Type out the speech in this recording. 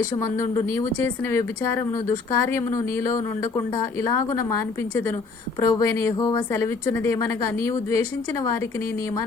దేశమందుండు నీవు చేసిన వ్యభిచారమును దుష్కార్యమును నీలో నుండకుండా ఇలాగున మాన్పించెదను. ప్రభువైన యెహోవా సెలవిచ్చున్నదేమనగా, నీవు ద్వేషించిన వారికి నీ.